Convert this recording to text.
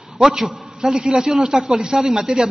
8. La legislación no está actualizada en materia